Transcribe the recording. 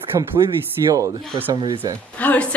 It's completely sealed for some reason. I was